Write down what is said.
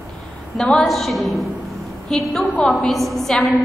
Nawaz Sharif. He took office 17.